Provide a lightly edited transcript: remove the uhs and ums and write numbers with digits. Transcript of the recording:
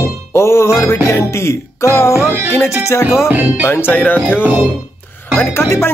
ओ घरबेटी aunty, किन चिच्याएको? पानी चाहिरहेको थियो। अनि कति पानी?